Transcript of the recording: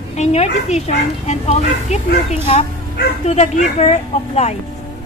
In your decision and always keep looking up to the giver of life.